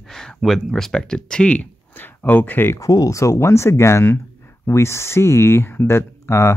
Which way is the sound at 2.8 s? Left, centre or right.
Left.